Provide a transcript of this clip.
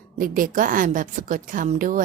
เด็กๆก็อ่านแบบสะกดคำด้วย